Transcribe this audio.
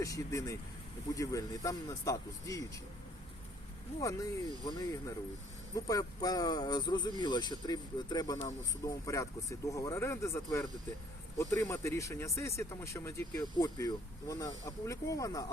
Єдиний будівельний, там статус діючий. Ну, вони ігнорують. Ну, зрозуміло, що треба нам в судовому порядку цей договор оренди затвердити, отримати рішення сесії, тому що ми тільки копію, вона опублікована.